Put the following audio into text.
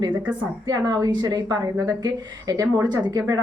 ഇതൊക്കെ സത്യമാണോ ഈശ്വര ഈ പറയുന്നതൊക്കെ? എന്റെ മോള് ചതിക്കപ്പെടാ.